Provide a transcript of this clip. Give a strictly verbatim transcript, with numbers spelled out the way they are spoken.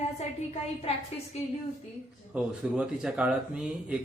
यासाठी काही प्रॅक्टिस केली होती? हो, सुरुवातीच्या काळात मी एक.